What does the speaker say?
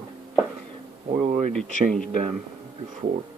We already changed them before.